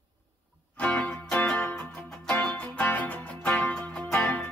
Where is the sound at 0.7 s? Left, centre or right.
Centre.